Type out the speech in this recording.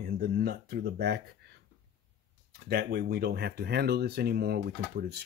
And the nut through the back. That way we don't have to handle this anymore. We can put it